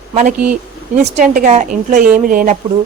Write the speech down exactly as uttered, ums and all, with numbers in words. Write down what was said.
మనకి ఇన్స్టెంట్గా ఇంట్లో ఏమి లేనప్పుడు.